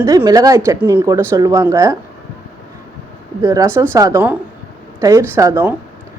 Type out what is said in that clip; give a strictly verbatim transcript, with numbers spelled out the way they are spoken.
வந்து மிளகாய் சட்னின்னு கூட சொல்லுவாங்க. இது ரசம் சாதம், தயிர் சாதம்.